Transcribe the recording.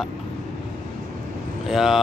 Kaya